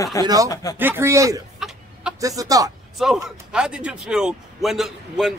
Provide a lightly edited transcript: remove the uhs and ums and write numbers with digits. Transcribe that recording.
You know, get creative. Just a thought. So, how did you feel when